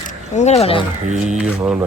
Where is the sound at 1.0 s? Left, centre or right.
Right.